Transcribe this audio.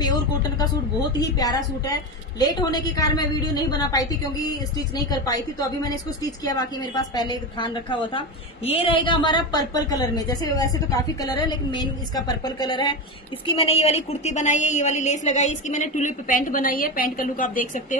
Pure cotton का suit, बहुत ही प्यारा सूट है। लेट होने के कारण मैं वीडियो नहीं बना पाई थी क्योंकि स्टिच नहीं कर पाई थी, तो अभी मैंने इसको स्टिच किया। बाकी मेरे पास पहले एक थान रखा हुआ था। ये रहेगा हमारा पर्पल कलर में, जैसे वैसे तो काफी कलर है लेकिन मेन इसका पर्पल कलर है। इसकी मैंने ये वाली कुर्ती बनाई है, ये वाली लेस लगाई, इसकी मैंने टुलिप पैंट बनाई है। पैंट का लुक आप देख सकते हो।